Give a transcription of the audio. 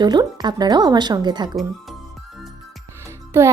চলুন আপনারাও আমার সঙ্গে থাকুন। তো।